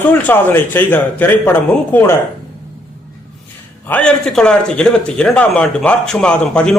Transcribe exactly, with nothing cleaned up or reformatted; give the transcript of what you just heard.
வசூல் சாதனை செய்த திரைப்படமும் கூட. ஆயிரத்தி தொள்ளாயிரத்தி எழுபத்தி இரண்டாம் ஆண்டு மார்ச் மாதம் பதினோ.